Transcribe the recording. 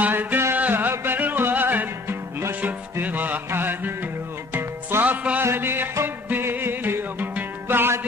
عذاب ألوان ما شفت راحة اليوم، صافى لي حبي اليوم بعد.